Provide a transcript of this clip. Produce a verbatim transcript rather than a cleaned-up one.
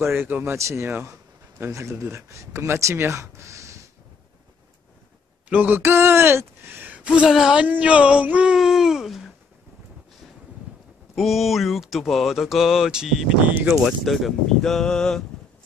거를 끝마치며 끝마치며 로그 끝! 부산 안녕! 오륙도 바닷가 지비디가 왔다 갑니다.